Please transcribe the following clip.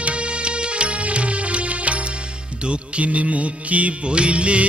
দক্ষিণমুখী বইলে।